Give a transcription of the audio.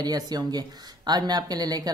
खैरियत से होंगे। आज मैं आपके लिए लेकर